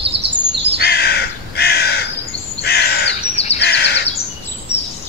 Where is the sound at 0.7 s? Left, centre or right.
Left.